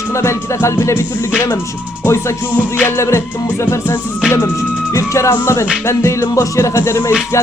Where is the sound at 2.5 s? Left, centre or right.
Right.